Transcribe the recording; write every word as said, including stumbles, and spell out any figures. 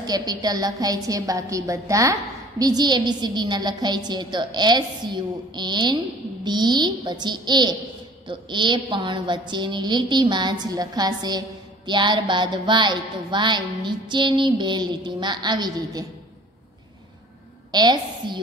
Capital લખાય છે, બાકી બધા બીજી એબીસીડીના લખાય છે. તો S U N D પછી એ, તો એ પણ વચ્ચેની લીટીમાં જ લખાશે. ત્યારબાદ વાય, તો વાય નીચેની બે લીટીમાં આવી રીતે. એસ.